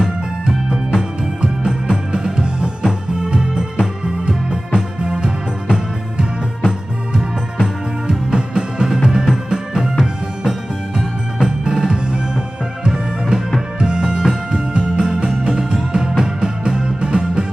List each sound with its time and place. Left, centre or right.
0.7 s music: right
8.9 s music: centre
9.8 s music: centre
11.3 s music: centre